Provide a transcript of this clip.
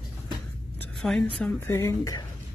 To find something.